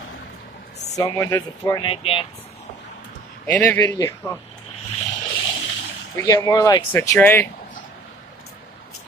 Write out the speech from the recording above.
Someone does a Fortnite dance in a video. We get more likes. So Trey,